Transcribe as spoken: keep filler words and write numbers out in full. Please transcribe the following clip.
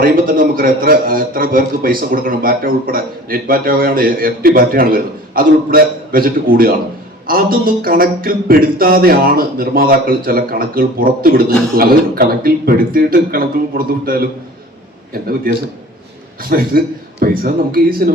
പറയുമ്പോൾ തന്നെ നമുക്കറിയാം എത്ര എത്ര പേർക്ക് പൈസ കൊടുക്കണം. ബാറ്റ ഉൾപ്പെടെ, നെറ്റ് ബാറ്റയാണ്, ഇരട്ടി ബാറ്റയാണ് വരുന്നത്. അതുൾപ്പെടെ ബജറ്റ് കൂടുകയാണ്. അതൊന്നും കണക്കിൽ പെടുത്താതെയാണ് നിർമ്മാതാക്കൾ ചില കണക്കുകൾ പുറത്തു വിടുന്നത്. അത് കണക്കിൽ പെടുത്തിയിട്ട് കണക്കുകൾ പുറത്തു വിട്ടാലും എന്താ വ്യത്യാസം? അതായത് പൈസ നമുക്ക് ഈ സിനിമ.